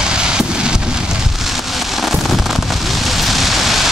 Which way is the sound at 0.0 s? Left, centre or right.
Centre.